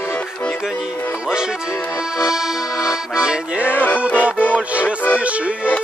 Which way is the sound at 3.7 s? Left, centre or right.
Left.